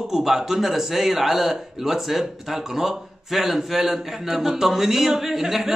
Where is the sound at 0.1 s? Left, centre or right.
Centre.